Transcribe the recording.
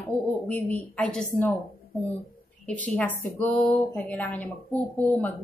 Oo, wiwi. I just know kung if she has to go, kaya kailangan niya magpupo, mag.